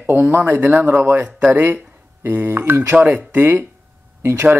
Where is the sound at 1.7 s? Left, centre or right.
Centre.